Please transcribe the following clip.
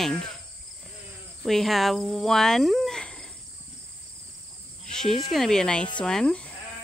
We have one. She's going to be a nice one.